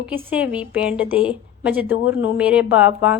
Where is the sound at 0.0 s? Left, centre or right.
Centre.